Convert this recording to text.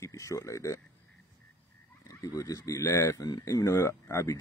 Keep it short like that. And people just be laughing, even though I be